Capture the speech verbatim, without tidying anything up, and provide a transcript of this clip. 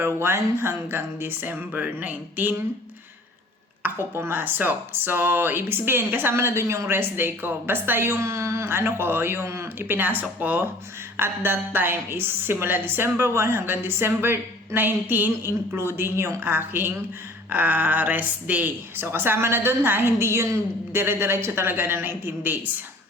one hanggang December nineteen ako pumasok. So, ibig sabihin, kasama na dun yung rest day ko. Basta yung ano ko, yung ipinasok ko at that time is simula December one hanggang December nineteen, including yung aking uh, rest day. So, kasama na dun ha, hindi yun dire-diretso talaga na nineteen days.